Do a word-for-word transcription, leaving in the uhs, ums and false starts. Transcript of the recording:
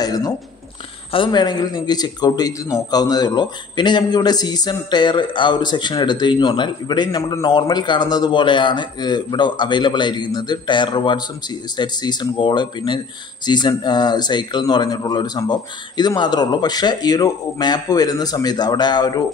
ആയിരുന്നു. അതും വേണമെങ്കിൽ നിങ്ങൾക്ക് ചെക്കൗട്ട് ചെയ്ത് നോക്കാവുന്നതേ ഉള്ളൂ. പിന്നെ നമുക്കിവിടെ സീസൺ ടയർ ആ ഒരു സെക്ഷൻ എടുത്തു കഴിഞ്ഞു പറഞ്ഞാൽ ഇവിടെ നമ്മുടെ നോർമൽ കാണുന്നത് പോലെയാണ് ഇവിടെ അവൈലബിൾ ആയിരിക്കുന്നത്. ടയർ റിവാർഡ്സും set season goal, പിന്നെ സീസൺ സൈക്കിൾ എന്ന് പറഞ്ഞിട്ടുള്ളൊരു സംഭവം, ഇത് മാത്രമേ ഉള്ളൂ. പക്ഷേ ഈ ഒരു മാപ്പ് വരുന്ന സമയത്ത് അവിടെ ആ ഒരു